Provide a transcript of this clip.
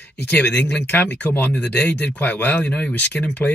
He came to the England camp. He come on the other day. He did quite well. You know, he was skinning players.